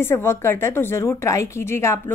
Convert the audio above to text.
से वर्क करता है, तो ज़रूर ट्राई कीजिएगा आप लोग।